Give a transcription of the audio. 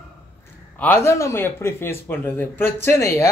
அதை நம்ம எப்படி ஃபேஸ் பண்ணுறது, பிரச்சனையை.